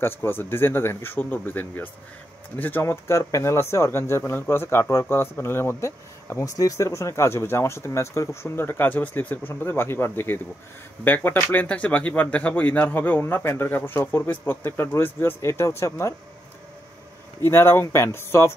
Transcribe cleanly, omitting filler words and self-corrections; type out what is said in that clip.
কাজ করা আছে। ডিজাইনটা দেখেন কি সুন্দর ডিজাইন ভিউয়ার্স। নিচে চমৎকার প্যানেল আছে, অর্গানজার প্যানেল করা আছে, কাটওয়ার্ক করা আছে প্যানেলের মধ্যে, এবং স্লিভসের পোর্শনে কাজ হবে, জামার সাথে ম্যাচ করে খুব সুন্দর একটা কাজ হবে স্লিভসের পোর্শনটাতে। বাকি পার্ট দেখিয়ে দেবো। ব্যাক পার্টটা প্লেন থাকছে, বাকি পার্ট দেখাবো। ইনার হবে, ওড়না, প্যান্টের কাপড় সহ 4 পিস প্রত্যেকটা ড্রেস ভিউয়ার্স। এটা হচ্ছে আপনার ইনার এবং প্যান্ট সফট।